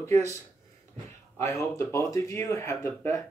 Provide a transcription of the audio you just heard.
Lucas, I hope the both of you have the best.